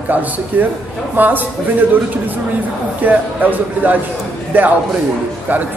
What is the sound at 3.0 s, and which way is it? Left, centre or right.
Speech, right.